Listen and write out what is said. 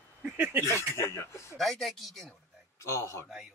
いやいやいや。大体聞いてんの俺、ああ、はい。内容。